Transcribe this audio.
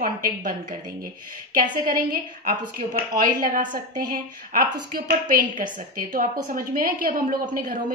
Contact बंद कर देंगे। कैसे करेंगे? आप उसके ऊपर ऑयल लगा सकते हैं, आप उसके ऊपर पेंट कर सकते हैं। तो आपको समझ में आया कि अब हम लोग अपने घरों में।